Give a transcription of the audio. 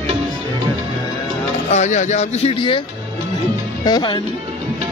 हाँ जी, हाँ जी, आपकी सीट ये है।